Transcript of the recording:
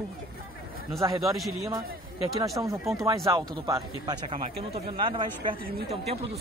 Nos arredores de Lima. E aqui nós estamos no ponto mais alto do parque Pachacamac. Eu não tô vendo nada, mas perto de mim tem um Templo do